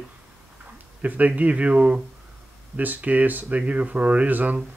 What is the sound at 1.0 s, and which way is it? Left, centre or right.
Speech, right.